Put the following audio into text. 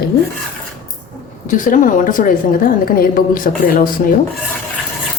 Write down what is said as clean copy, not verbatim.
చూసారా, మనం వంట సోడా వేసాం కదా, అందుకని ఎయిర్ బబుల్స్ అప్పుడు ఎలా వస్తున్నాయో.